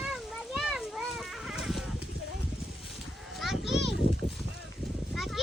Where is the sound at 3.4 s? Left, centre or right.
Centre.